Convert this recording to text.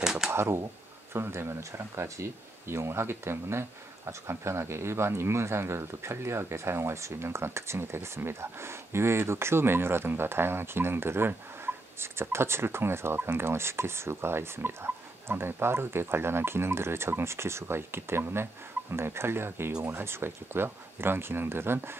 에서 바로 손을 대면 차량까지 이용을 하기 때문에 아주 간편하게 일반 입문 사용자들도 편리하게 사용할 수 있는 그런 특징이 되겠습니다. 이외에도 Q 메뉴라든가 다양한 기능들을 직접 터치를 통해서 변경을 시킬 수가 있습니다. 상당히 빠르게 관련한 기능들을 적용시킬 수가 있기 때문에 상당히 편리하게 이용을 할 수가 있겠고요. 이러한 기능들은